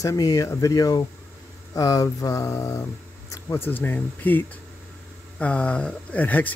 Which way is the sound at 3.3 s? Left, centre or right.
Left.